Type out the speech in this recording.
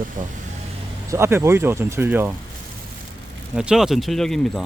저 앞에 보이죠? 전철역. 네, 저가 전철역입니다.